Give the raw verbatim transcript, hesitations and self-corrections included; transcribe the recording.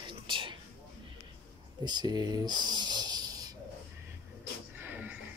This is.